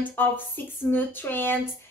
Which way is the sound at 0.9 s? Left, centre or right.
Left.